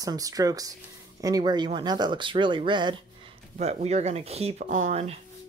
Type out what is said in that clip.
Some strokes anywhere you want. Now that looks really red, but we are going to keep on.